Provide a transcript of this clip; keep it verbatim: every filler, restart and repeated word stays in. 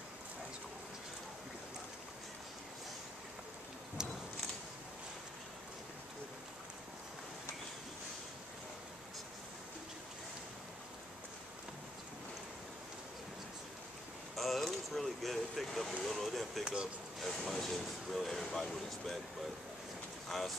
Uh, it was really good. It picked up a little. It didn't pick up as much as really everybody would expect, but honestly.